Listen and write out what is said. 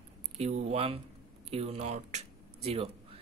Q1, Q naught, 0।